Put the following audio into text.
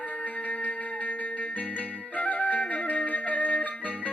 (no speech)